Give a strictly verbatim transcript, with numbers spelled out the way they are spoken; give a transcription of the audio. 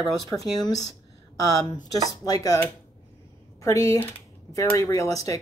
Rose Perfumes. Um, just like a pretty, very realistic.